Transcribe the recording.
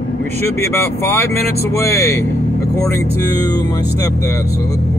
We should be about 5 minutes away, according to my stepdad, so we'll